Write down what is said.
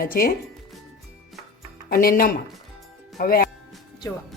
છે અને નમક. હવે જો.